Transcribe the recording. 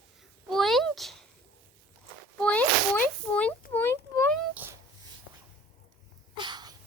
Boing. Boing, boing, boing, boing, boing.